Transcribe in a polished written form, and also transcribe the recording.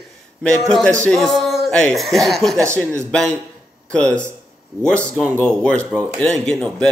Man, put that shit in his, hey, he should put that shit in his bank, cause worse is gonna go worse, bro. It ain't getting no better.